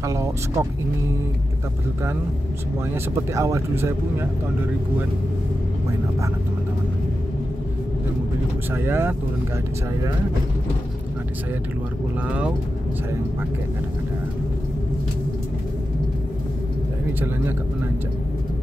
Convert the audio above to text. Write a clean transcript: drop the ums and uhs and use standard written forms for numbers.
Kalau skok ini kita betulkan semuanya seperti awal dulu saya punya tahun 2000-an, wah enak banget teman-teman. Dari mobil ibu saya turun ke adik saya, adik saya di luar pulau, saya yang pakai kadang-kadang. Ya, ini jalannya agak menanjak.